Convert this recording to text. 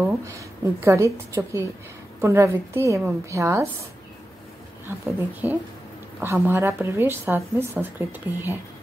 गणित जो कि पुनरावृत्ति एवं अभ्यास, यहाँ पे देखिए हमारा प्रवेश, साथ में संस्कृत भी है।